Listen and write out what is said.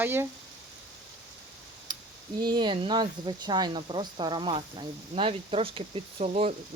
І надзвичайно просто ароматна. І навіть трошки.